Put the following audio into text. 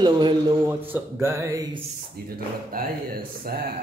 Hello, hello, what's up guys? Dito naman tayo sa